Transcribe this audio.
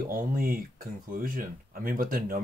Only conclusion. I mean, but the